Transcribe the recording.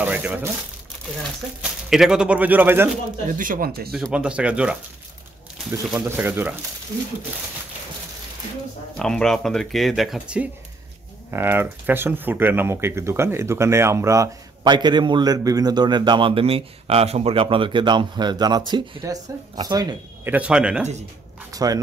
আরো আইটেম আছে না? এখানে আছে। এটা কত পড়বে জোড়া ভাইজান? এটা 250। 250 টাকা জোড়া, 250 টাকা জোড়া। আমরা আপনাদেরকে দেখাচ্ছি আর ফ্যাশন ফুটওয়্যার নামক একটি দোকান। এই দোকানে আমরা পাইকারি মূল্যের বিভিন্ন ধরনের দামাদামি সম্পর্কে আপনাদেরকে দাম জানাচ্ছি। এটা আছে 6 9। এটা 6 9 না? জি জি। 6।